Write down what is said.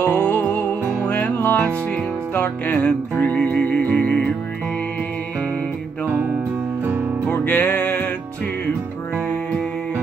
Oh, when life seems dark and dreary, don't forget to pray.